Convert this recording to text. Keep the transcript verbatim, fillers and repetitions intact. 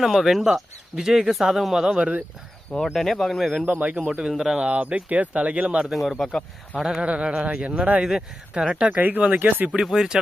நம்ம வெண்பா விஜய்க்கு சாதகமாக தான் வருது. உடனே பார்க்கணுமே, வெண்பா மயக்கம் போட்டு விழுந்துறாங்க. அப்படியே கேஸ் தலைகீழ மாறுதுங்க ஒரு பக்கம். அடடடடடா, என்னடா இது, கரெக்டாக கைக்கு வந்த கேஸ் இப்படி போயிருச்சு.